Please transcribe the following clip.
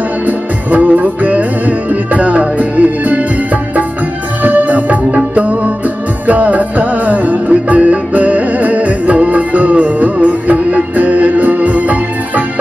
Hoge nyitai. Nam huto katam debe ngodo hitelo.